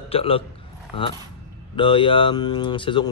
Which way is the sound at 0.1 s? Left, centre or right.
Centre.